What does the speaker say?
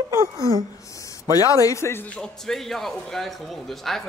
Maar Jade heeft deze dus al 2 jaar op rij gewonnen. Dus eigenlijk.